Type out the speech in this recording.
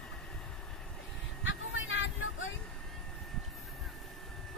Ako may nahadlok oy.